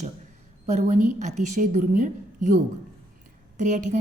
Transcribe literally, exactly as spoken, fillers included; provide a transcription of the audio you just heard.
पर्वणी अतिशय दुर्मिळ योग. तर या ठिकाणी.